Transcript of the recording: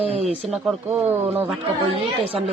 చిన్న కొడుకు నువ్వు పట్టుకుపోయి స్టేషన్లో.